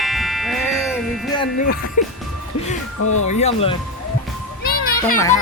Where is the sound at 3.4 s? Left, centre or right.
Centre.